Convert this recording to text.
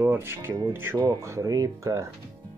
Помидорчики, лучок, рыбка.